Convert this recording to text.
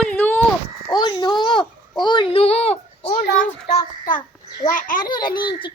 No, oh no, oh no, oh no. Stop, stop, stop. Why are you running?